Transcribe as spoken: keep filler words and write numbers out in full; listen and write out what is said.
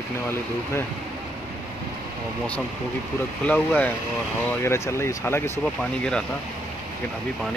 वाली धूप है और मौसम वो भी पूरा खुला हुआ है और हवा वगैरह चल रही है। हालांकि सुबह पानी गिरा था लेकिन अभी पानी।